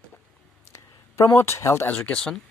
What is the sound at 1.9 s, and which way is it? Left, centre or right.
Speech, centre.